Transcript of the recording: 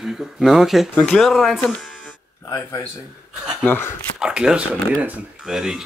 Nå, okay. Men glæder du dig, Anton? Nej, faktisk ikke. Nå. Og du glæder dig sgu da lidt, Anton. Hvad er det, I